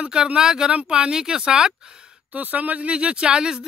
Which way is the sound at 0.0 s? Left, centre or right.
Right.